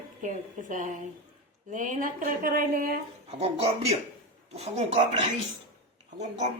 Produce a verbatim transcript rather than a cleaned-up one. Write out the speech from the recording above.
ते कसं आहे, लय नखरा करायला. अगो गाबड्या, तू अगो गाबड्या आहेस, अगो.